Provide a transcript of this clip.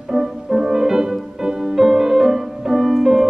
(no speech)